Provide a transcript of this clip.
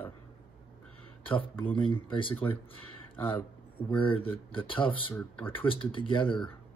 Tuft blooming, basically, where the tufts are twisted together.